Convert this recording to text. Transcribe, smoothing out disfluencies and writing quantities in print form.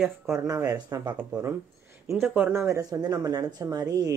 Of corona virus தான் பார்க்க போகிறோம். இந்த கொரோனா வைரஸ் வந்து நம்ம நினச்ச மாதிரி.